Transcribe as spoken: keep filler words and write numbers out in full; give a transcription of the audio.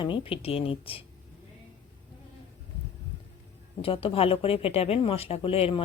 আমি ফিটিয়ে নিচ্ছি। যত ভালো করে ফেটাবেন মশলাগুলো এর মধ্যে।